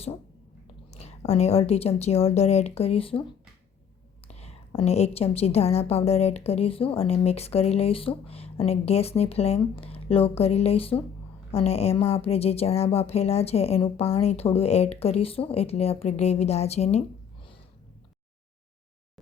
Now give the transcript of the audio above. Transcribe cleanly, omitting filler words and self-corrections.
અને અડધી ચમચી હળદર એડ કરીશું અને 1 ચમચી ધાણા પાવડર એડ કરીશું અને મિક્સ કરી લઈશું અને ગેસની ફ્લેમ લો કરી લઈશું. અને એમાં આપણે જે ચણા બાફેલા છે એનું પાણી થોડું એડ કરીશું, એટલે આપણી ગ્રેવી દાઝે નહીં.